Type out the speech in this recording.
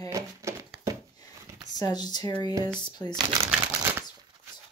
Okay. Sagittarius, please.